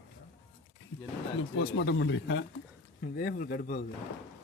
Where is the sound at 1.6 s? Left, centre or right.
Left.